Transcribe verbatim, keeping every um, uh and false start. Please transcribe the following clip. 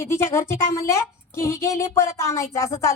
तिच्या घरचे काय म्हणले की ही गेली, परत आणायचं असं चाललं.